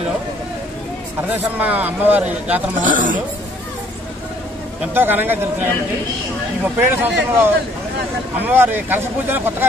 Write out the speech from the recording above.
పరదేశమ్మ అమ్మవారి జాతర మహోత్సవంలో ఎంతో ఘనంగా జరుగుతున్నాయి. కాబట్టి ఈ 37 సంవత్సరంలో అమ్మవారి కలశ పూజను కొత్తగా.